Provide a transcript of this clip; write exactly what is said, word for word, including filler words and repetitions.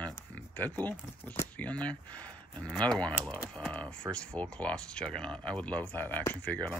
Deadpool, was he on there? And another one I love, uh, first full Colossus Juggernaut. I would love that action figure. I don't